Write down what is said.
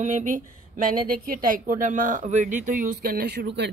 में भी मैंने देखिए ट्राइकोडर्मा विरिडी तो यूज़ करना शुरू कर।